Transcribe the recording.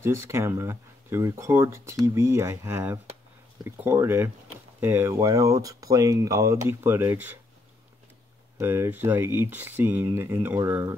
This camera to record the TV I have recorded while it's playing all the footage, like each scene in order.